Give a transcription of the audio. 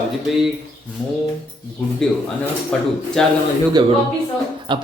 ભાઈ, હું, ગુડ્ડ્યો અને પટુ, ચાર જણા. એવું કે આ.